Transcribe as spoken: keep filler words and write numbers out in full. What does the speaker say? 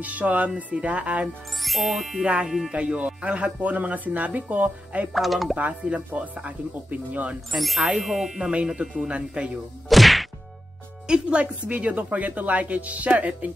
Siyom, siraan, o tirahin kayo. Ang lahat po ng mga sinabi ko ay pawang base lang po sa aking opinion. And I hope na may natutunan kayo. If you like this video, don't forget to like it, share it, and